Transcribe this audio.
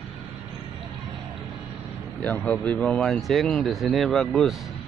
Yang hobi memancing di sini bagus.